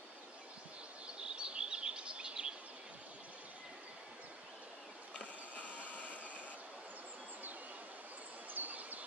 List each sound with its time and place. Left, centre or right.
1.0 s bird vocalization: right
5.1 s vehicle: left
8.5 s a sound: right